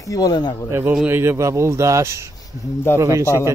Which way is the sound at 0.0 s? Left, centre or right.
Left.